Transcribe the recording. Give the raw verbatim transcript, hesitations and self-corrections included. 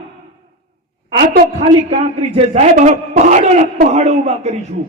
આ તો ખાલી કાંકરી છે સાહેબ, હવે પહાડોના પહાડો ઊભા કરીશું.